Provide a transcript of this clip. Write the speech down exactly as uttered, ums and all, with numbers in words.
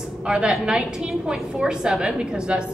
Are that nineteen point four seven, because that's